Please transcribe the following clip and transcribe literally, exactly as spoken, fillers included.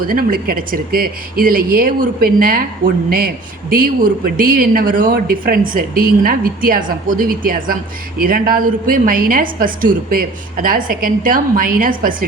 நம்மளுக்கு கிடச்சிருக்கு. இதில் ஏ உறுப்பு என்ன? ஒன்று. டி உறுப்பு, டி என்ன வரும்? டிஃப்ரென்ஸு. டிங்கன்னா வித்தியாசம், பொது வித்தியாசம். இரண்டாவது உறுப்பு மைனஸ் ஃபஸ்ட் உறுப்பு, அதாவது second term minus first.